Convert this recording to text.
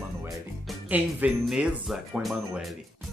Emanuele. Em Veneza com Emanuele.